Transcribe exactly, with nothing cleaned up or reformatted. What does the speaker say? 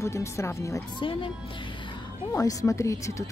Будем сравнивать цены. Ой, смотрите, тут.